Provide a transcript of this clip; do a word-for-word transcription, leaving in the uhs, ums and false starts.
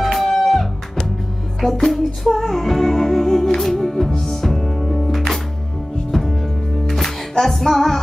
But think twice. That's my.